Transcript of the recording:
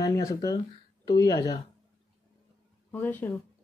मैं नहीं आ सकता, तू ही आ जा। हो गया शुरू।